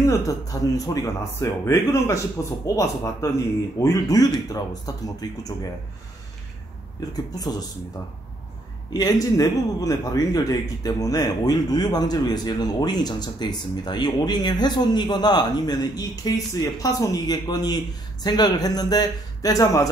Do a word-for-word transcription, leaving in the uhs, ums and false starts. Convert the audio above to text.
듯한 소리가 났어요. 왜 그런가 싶어서 뽑아서 봤더니 오일 누유도 있더라고요. 스타트 모터 입구 쪽에 이렇게 부서졌습니다. 이 엔진 내부 부분에 바로 연결되어 있기 때문에 오일 누유 방지를 위해서 이런 오링이 장착되어 있습니다. 이 오링의 훼손이거나 아니면 이 케이스의 파손이겠거니 생각을 했는데 떼자마자